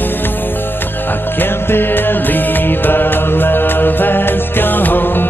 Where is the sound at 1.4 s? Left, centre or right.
Left.